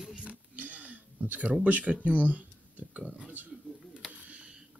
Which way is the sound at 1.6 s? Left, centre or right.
Right.